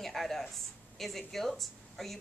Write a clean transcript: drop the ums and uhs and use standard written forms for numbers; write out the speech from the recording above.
At us? Is it guilt? Are you